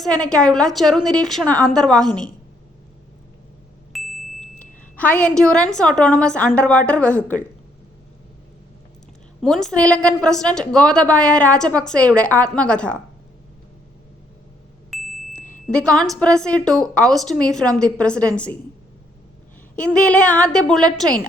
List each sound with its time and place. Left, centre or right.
0.0 s a woman's voice: centre
3.9 s ding: centre
4.6 s a woman's voice: centre
9.4 s a woman's voice: centre
14.8 s a sound: centre
15.4 s a sound: left
15.7 s a woman's voice: centre
19.7 s a woman's voice: centre